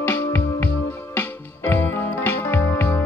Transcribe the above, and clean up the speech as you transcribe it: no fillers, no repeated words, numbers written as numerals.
(no speech)